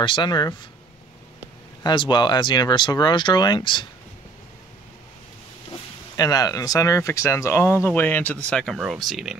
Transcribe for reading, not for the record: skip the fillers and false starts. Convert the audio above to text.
Sunroof, as well as universal garage door links. And that sunroof extends all the way into the second row of seating.